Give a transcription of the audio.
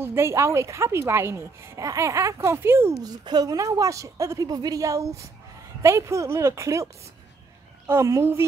They always copyrighting it. And I'm confused because when I watch other people's videos, they put little clips of movies.